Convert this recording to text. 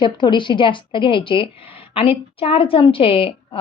थोडीशी जास्त घ्यायची आणि 4 चमचे.